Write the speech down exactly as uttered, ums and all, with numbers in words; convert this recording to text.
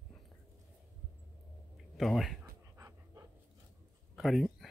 邊度啊？かりん。